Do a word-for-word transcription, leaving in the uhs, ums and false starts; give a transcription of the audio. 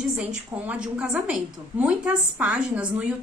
Condizente com a de um casamento. Muitas páginas no YouTube